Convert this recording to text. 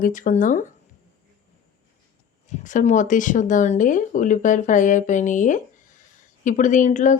మగ్గించుకుందాం. ఒకసారి మూత తీసి చూద్దామండి. ఉల్లిపాయలు ఫ్రై అయిపోయినాయి. ఇప్పుడు దీంట్లో.